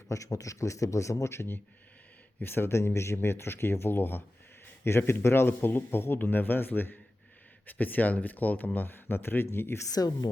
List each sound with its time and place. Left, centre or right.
0.1 s a man's voice: left
9.8 s a woman's voice: left